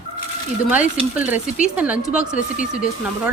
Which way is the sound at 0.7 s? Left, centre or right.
Centre.